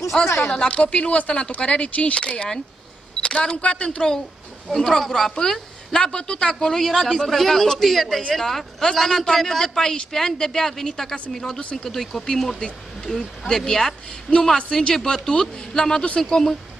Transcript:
Asta, la copilul ăsta, la care are 15 ani, l-a aruncat într-o groapă, l-a bătut acolo, era dezbrăcat El nu știe de el. Ăsta la meu de 14 ani, de-abia a venit acasă, mi l-a dus încă doi copii morți de biat, numai sânge bătut, l-am adus în comă.